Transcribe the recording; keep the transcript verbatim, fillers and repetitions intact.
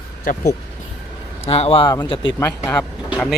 จะผุก นะฮะว่ามันจะติดไหมนะครับคันนี้